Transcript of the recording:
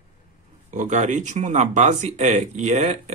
Logaritmo na base E, e E